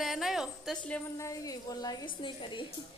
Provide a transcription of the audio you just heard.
है ना यो, तो इसलिए मैंने यही बोला कि इसने करी।